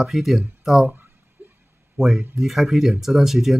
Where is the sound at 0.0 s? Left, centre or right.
Centre.